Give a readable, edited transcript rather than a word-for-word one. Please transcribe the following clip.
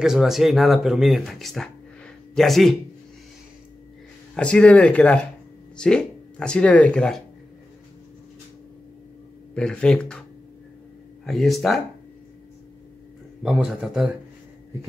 Que se lo hacía y nada, pero miren, aquí está. Y así. Así debe de quedar, ¿sí? Así debe de quedar. Perfecto. Ahí está. Vamos a tratar de que